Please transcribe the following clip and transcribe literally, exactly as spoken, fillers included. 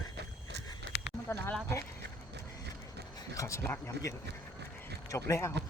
มันก็น่ารักเลย เขาสลักย้ำเย็น จบแล้ว